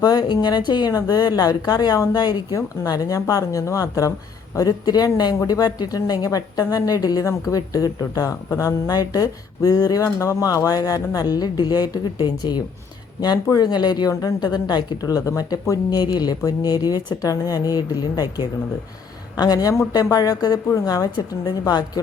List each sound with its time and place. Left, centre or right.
0.0 s a woman's voice: left
0.9 s a woman's voice: left
2.6 s speech: left
8.4 s a woman's voice: left
8.9 s a woman's voice: left
14.1 s a woman's voice: left
14.3 s a woman's voice: left
15.9 s a woman's voice: left